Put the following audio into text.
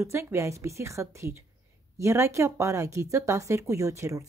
Լուծենք մի այսպիսի խնդիր։ Եռակյա պարագիծը 12/7